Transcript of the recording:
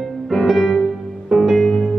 (no speech)